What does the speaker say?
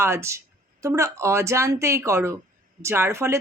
কাজ তোমরা অজান্তেই করো, যার ফলে।